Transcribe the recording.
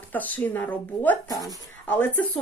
Пташина робота, але це.